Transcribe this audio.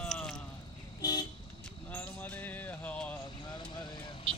नर्मदे हर, नर्मदे.